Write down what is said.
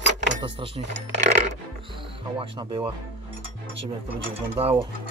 Tamta strasznie hałaśna była. Zobaczymy, jak to będzie wyglądało.